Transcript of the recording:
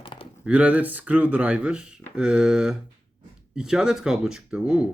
Bir adet screwdriver. İki adet kablo çıktı. Oo.